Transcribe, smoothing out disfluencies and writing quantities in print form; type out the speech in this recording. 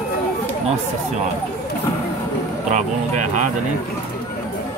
Nossa Senhora. Travou no lugar errado ali.